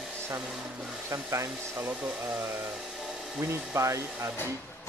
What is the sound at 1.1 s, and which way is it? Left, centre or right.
Speech, right.